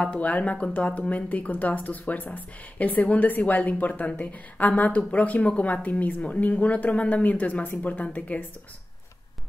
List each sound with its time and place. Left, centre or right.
0.0 s a woman's voice: centre